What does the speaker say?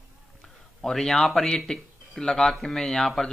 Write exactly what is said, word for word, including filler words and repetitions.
और यहाँ पर ये टिक लगा के मैं यहाँ पर।